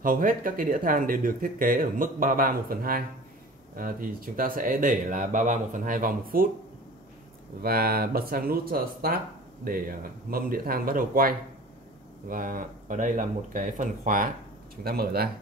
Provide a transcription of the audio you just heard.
Hầu hết các cái đĩa than đều được thiết kế ở mức 33 1/2. Thì chúng ta sẽ để là 33 1/2 vòng 1 phút và bật sang nút Start để mâm đĩa than bắt đầu quay. Và ở đây là một cái phần khóa, chúng ta mở ra.